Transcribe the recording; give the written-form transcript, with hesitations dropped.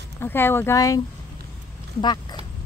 Okay, we're going back.